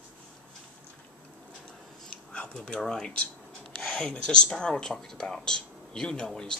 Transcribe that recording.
I hope he'll be alright. Hey, this is Sparrow we're talking about. You know what he's